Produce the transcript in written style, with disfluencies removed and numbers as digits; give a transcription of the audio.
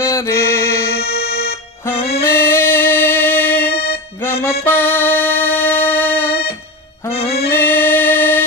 रे हमें गम पा हमें।